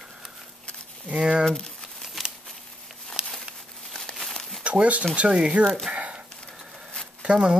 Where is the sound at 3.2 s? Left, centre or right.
Centre.